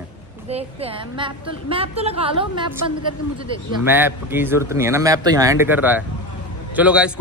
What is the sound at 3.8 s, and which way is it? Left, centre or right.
A man's voice, centre.